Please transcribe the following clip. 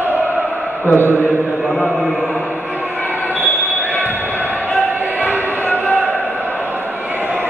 Coșul este valabil.